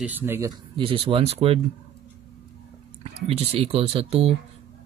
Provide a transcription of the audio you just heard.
This is negative. This is 1 squared, which is equal sa 2.